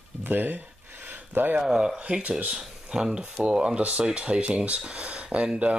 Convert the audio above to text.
There. They are heaters, underfloor, under seat heatings, and